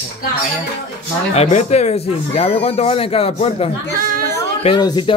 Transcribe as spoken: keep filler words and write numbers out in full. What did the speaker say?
Ahí vete, Bessy. Ya ve cuánto vale en cada puerta. Pero si te